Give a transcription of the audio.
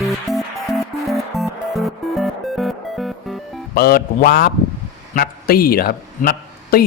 เปิดวาร์ป นัตตี้นะครับนัตตี้